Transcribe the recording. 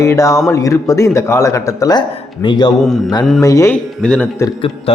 தலையிடாமல் இருப்பது இந்த காலகட்டத்தில் மிகவும் நன்மையை மிதுனத்திற்கு.